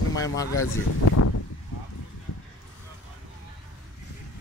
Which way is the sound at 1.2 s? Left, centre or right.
Left.